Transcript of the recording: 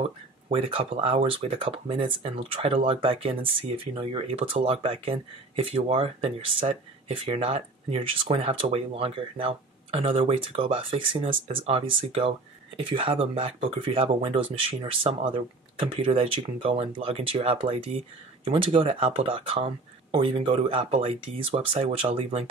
Wait a couple hours, wait a couple minutes, and try to log back in and see if you're able to log back in. If you are, then you're set. If you're not, then you're just going to have to wait longer. Now, another way to go about fixing this is obviously go, if you have a MacBook, if you have a Windows machine or some other computer that you can go and log into your Apple ID, you want to go to apple.com or even go to Apple ID's website, which I'll leave linked